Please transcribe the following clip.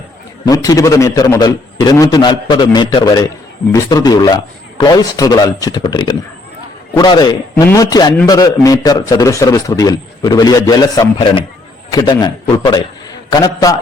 120 metre മുതൽ 240 metre വരെ വിസ്തൃതിയുള്ള ക്ലോയിസ്റ്ററുകളാൽ ചുറ്റപ്പെട്ടിരിക്കുന്നു. കൂടാതെ 350 മീറ്റർ ചതുരശ്ര വിസ്തൃതിയിൽ ഒരു വലിയ ജലസംഭരണി കിടങ്ങ് ഉൾപ്പെടെ കനത്ത